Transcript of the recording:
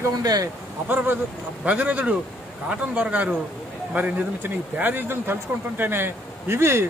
ఉండే అపర భగీరథుడు కాటన్ దొర గారు మరి నిర్మించిన ఈ బ్యారేజీలను తలుచుకుంటుంటేనే ఇవి.